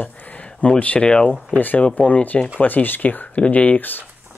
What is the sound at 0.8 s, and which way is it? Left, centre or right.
Speech, left.